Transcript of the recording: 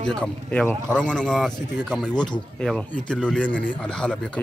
Ke kam. Yabo. Xaranŋono ŋa siti ke kamma i wotu. Yabo. I tello le ŋani alhala be kam.